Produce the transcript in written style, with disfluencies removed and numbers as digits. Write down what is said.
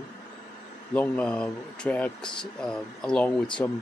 Long tracks, along with some